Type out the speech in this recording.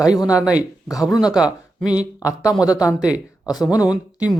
काही होणार नाही, घाबरू नका, मी आत्ता मदत आणते, असं म्हणून ती.